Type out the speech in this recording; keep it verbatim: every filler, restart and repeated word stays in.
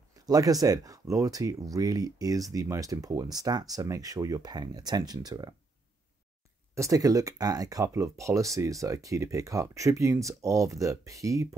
Like I said, loyalty really is the most important stat, so make sure you're paying attention to it. Let's take a look at a couple of policies that are key to pick up. Tribunes of the People.